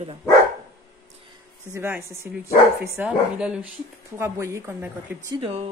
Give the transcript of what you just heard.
Là. Ça c'est pareil, ça c'est Lucky qui fait ça. Bon, il a le chic pour aboyer quand le petit dort.